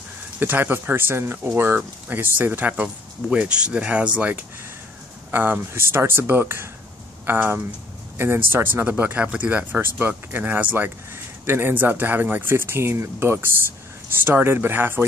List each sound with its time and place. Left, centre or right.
0.4 s speech: right